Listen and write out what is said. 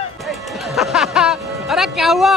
अरे क्या हुआ?